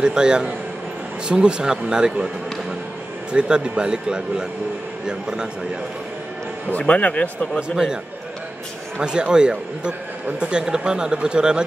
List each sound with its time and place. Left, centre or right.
0.0 s speech: centre
6.8 s speech: left
7.7 s speech: centre